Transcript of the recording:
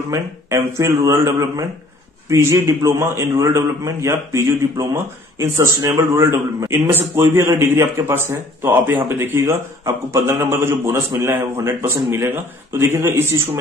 MPhil rural development, PG diploma in rural development या PG diploma in sustainable rural development, इनमें से कोई भी अगर डिग्री आपके पास है तो आप यहाँ पे देखिएगा आपको 15 नंबर का जो बोनस मिलना है वो 100% मिलेगा। तो देखिएगा इस चीज को।